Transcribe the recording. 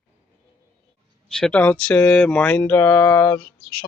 সেটা হচ্ছে মাহিন্দ্রার।